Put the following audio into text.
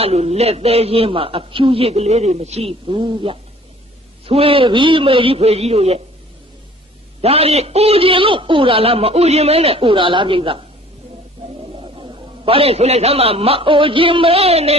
လိုလက်သေးရင်မှာအဖြူရစ်ကလေးတွေမရှိဘူးဗျ။ဆွေပြီးမေကြီးဖေကြီးတို့ရဲ့ဒါတွေအိုခြင်းလို့အိုတာလားမအိုခြင်းမဲနဲ့အိုတာလားပြိဿ။ဘာလဲဆိုလိုက်သမ်းမမအိုခြင်းမဲနဲ့။